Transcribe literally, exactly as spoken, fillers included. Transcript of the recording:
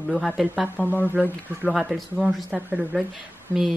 Le rappelle pas pendant le vlog et que je le rappelle souvent juste après le vlog, mais.